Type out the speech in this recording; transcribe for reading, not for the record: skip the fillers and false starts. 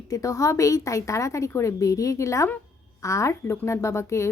তো হবেই, তাই তাড়াতাড়ি করে বেরিয়ে গেলাম। আর লোকনাথ বাবাকে।